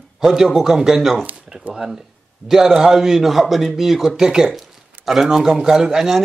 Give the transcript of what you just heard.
Hojjaggo kam gañɗo ma. Ko hannde. Jaaɗo haa wi no haɓɓani ɓiyi ko tekkere. Aɗa noon kam Kalidou añaani.